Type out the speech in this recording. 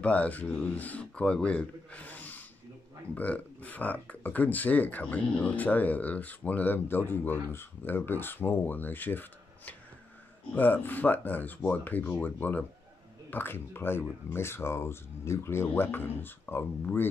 Bass. It was quite weird. But fuck, I couldn't see it coming, I'll tell you. It's one of them dodgy ones. They're a bit small and they shift. But fuck knows why people would want to fucking play with missiles and nuclear weapons. I really